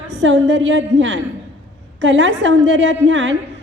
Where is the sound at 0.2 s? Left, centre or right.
Right.